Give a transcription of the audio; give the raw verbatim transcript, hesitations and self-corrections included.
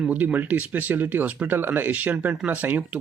Modi multi speciality hospital અને Asian પેઇન્ટના સંયુક્ત.